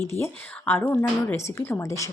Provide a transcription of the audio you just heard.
দিয়ে আরও অন্যান্য রেসিপি তোমাদের সাথে।